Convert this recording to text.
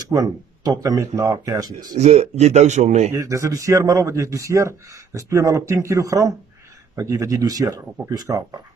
Skoon tot en met na Kersfees. So, jy dose hom, nee? Dis 'n doseermiddel wat jy doseer. Dis 2 maal op 10 kg wat jy doseer op jou skape.